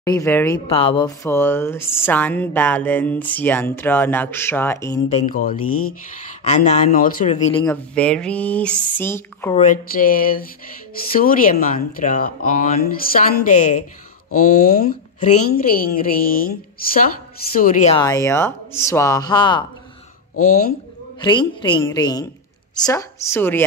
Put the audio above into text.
Very, very powerful sun balance yantra naksha in Bengali. And I'm also revealing a very secretive Surya mantra on Sunday. Om Ring Ring Ring Sa Suryaya Swaha. Om Ring Ring Ring Sa Surya.